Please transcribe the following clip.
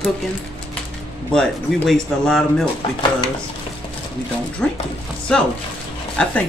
Cooking, but we waste a lot of milk because we don't drink it. So I think